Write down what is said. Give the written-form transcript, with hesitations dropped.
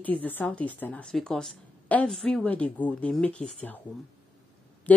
It is the Southeasterners, because everywhere they go, they make it their home. They